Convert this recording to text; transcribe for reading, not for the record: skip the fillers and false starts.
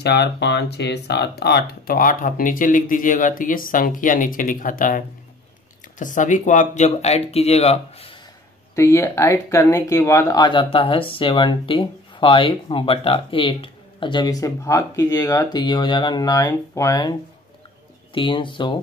4 5 6 7 8, तो 8 आप नीचे लिख दीजिएगा, तो ये संख्या नीचे लिखाता है। तो सभी को आप जब ऐड कीजिएगा तो ये ऐड करने के बाद आ जाता है 75/8, और जब इसे भाग कीजिएगा तो ये हो जाएगा 9.300।